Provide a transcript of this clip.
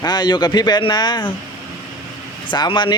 อยู่กับพี่เบนซ์นะ3 วันนี้